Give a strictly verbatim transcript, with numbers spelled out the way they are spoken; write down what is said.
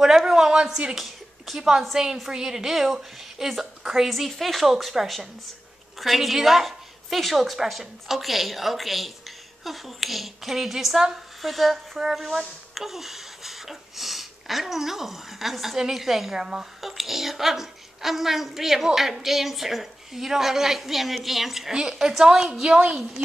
What everyone wants you to keep on saying for you to do is crazy facial expressions. Can you do Crazy what? that? Facial expressions. Okay, okay, okay. Can you do some for the for everyone? I don't know. Just anything, Grandma. Okay, I'm, I'm gonna be a, Well, a dancer. You don't. I like being a dancer. You, it's only you only.